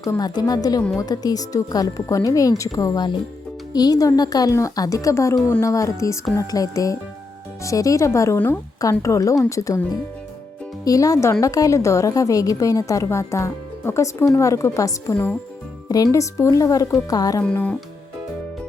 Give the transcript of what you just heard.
మధ్య మధ్యలో మూత తీస్తూ కలుపుకొని వేయించుకోవాలి. ఈ దొండకాయలను అధిక బరువు ఉన్నవారు తీసుకున్నట్లయితే శరీర బరువును కంట్రోల్లో ఉంచుతుంది. ఇలా దొండకాయలు దోరగా వేగిపోయిన తర్వాత 1 స్పూన్ వరకు పసుపును, 2 స్పూన్ల వరకు కారంను,